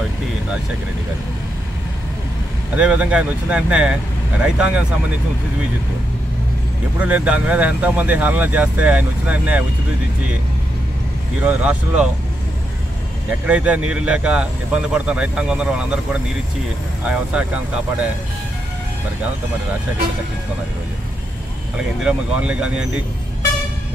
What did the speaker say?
వ్యక్తి రాజశేఖర రెడ్డి గారు. అదేవిధంగా ఆయన వచ్చిన వెంటనే రైతాంగానికి సంబంధించిన ఉచిత విద్యుత్ ఎప్పుడూ లేదు, దాని మీద ఎంతోమంది హేళన చేస్తే ఆయన వచ్చిన వెంటనే ఉచిత విద్యుత్ ఇచ్చి ఈరోజు రాష్ట్రంలో ఎక్కడైతే నీరు లేక ఇబ్బంది పడుతున్న రైతాంగం ఉన్నారో వాళ్ళందరూ కూడా నీరు ఇచ్చి ఆ వ్యవసాయాన్ని కాపాడే మరి ఘనత మరి రాజశేఖర రెడ్డి దక్కించుకున్నారు ఈరోజు. అలాగే ఇందిరమ్మ కాలనీ కానివ్వండి.